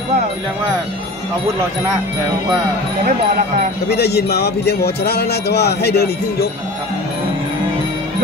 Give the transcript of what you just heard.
เรียกว่าอาวุธเราชนะแต่ว่า แต่ไม่บอกราคา แต่พี่ได้ยินมาว่าพี่เลี้ยงบอกว่าชนะแล้วนะแต่ว่าให้เดินอีกครึ่งยก ครับ